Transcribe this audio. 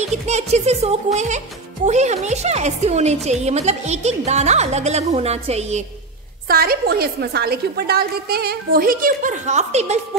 कितने अच्छे से सोक हुए हैं। पोहे हमेशा ऐसे होने चाहिए, मतलब एक एक दाना अलग अलग होना चाहिए। सारे पोहे इस मसाले के ऊपर डाल देते हैं। पोहे के ऊपर हाफ टेबल।